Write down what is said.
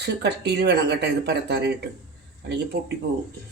കട്ടിയിൽ വേണം കേട്ടോ ഇത് പരത്താനായിട്ട്, അല്ലെങ്കിൽ പൊട്ടിപ്പോകും.